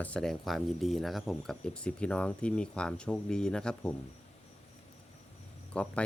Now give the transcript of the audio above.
แสดงความยินดีนะครับผมกับ FC พี่น้องที่มีความโชคดีนะครับผม ก็ไป